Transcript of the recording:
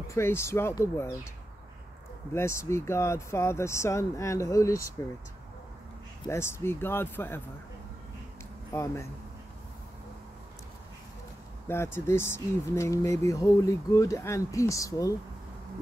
Praise throughout the world. Blessed be God, Father, Son, and Holy Spirit. Blessed be God forever. Amen. That this evening may be holy, good, and peaceful.